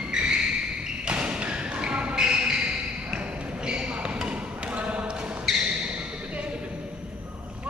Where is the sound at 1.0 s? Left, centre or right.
Right.